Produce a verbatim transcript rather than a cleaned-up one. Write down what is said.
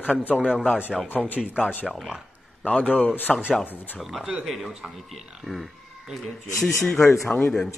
看重量大小、空气大小嘛，然后就上下浮沉嘛。啊，这个可以留长一点啊。嗯，可以卷 C C 可以长一点。